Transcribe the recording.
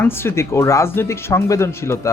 সাংস্কৃতিক ও রাজনৈতিক সংবেদনশীলতা।